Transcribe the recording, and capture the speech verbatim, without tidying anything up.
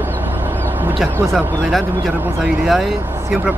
Muchas cosas por delante, muchas responsabilidades, siempre.